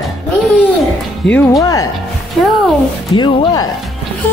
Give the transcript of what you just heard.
Me. You what? No. You what?